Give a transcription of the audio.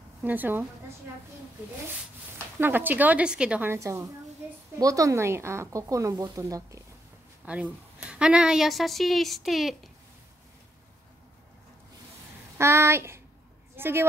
何ちゃん。私はピンクです。なんか違うですけど、花ちゃんは。ボトンない。あ、ここのボトンだけ。あれも。花、優しいして。はーい。次は。